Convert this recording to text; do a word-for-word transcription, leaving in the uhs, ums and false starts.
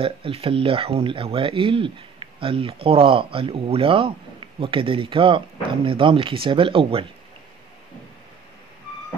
الفلاحون الأوائل، القرى الأولى، وكذلك النظام الكتابة الأول.